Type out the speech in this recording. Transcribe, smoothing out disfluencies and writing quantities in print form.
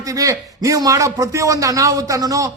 ನೀವು ಮಾಡೋ ಪ್ರತಿಯೊಂದು ಅನಾಹುತನೂ.